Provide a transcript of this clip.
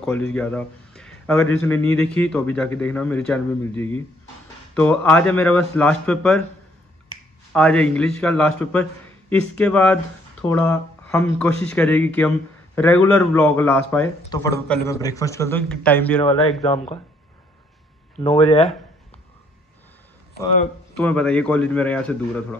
College गया था। अगर जिसने नहीं देखी तो अभी जाके देखना, मेरे चैनल में मिल जाएगी। तो आज है मेरा बस लास्ट पेपर, आज है इंग्लिश का लास्ट पेपर। इसके बाद थोड़ा हम कोशिश करेंगे कि हम रेगुलर व्लॉग ला पाए। तो फटाफट पहले मैं ब्रेकफास्ट करता हूँ, क्योंकि टाइम भी होने वाला है एग्ज़ाम का, 9 बजे है। और तुम्हें पता ही है कॉलेज मेरा यहाँ से दूर है थोड़ा।